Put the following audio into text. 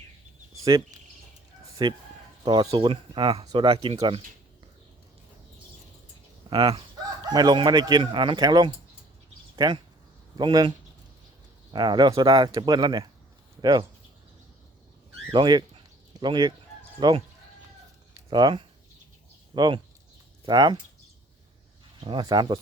10 10-0โซดากินก่อน ไม่ลงไม่ได้กินน้ำแข็งลง แข็ง ลงหนึ่ง เร็วโซดาจะเปิ้ลแล้วเนี่ย เร็ว ลงอีก ลงอีก ลง สอง ลง สาม อ๋อ3-0